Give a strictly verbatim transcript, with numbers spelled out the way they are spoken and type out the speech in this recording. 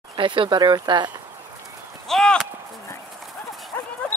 I feel better with that. Oh!